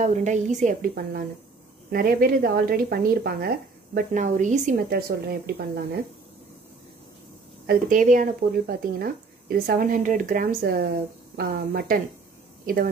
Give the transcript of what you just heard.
உருண்டை ஈஸியாக எப்படி பண்ணலான்னு நிறைய பேர் இதை ஆல்ரெடி பண்ணியிருப்பாங்க. பட் நான் ஒரு ஈஸி மெத்தட் சொல்கிறேன் எப்படி பண்ணலான்னு. அதுக்கு தேவையான பொருள் பார்த்தீங்கன்னா இது 700 கிராம்ஸ் மட்டன். இதை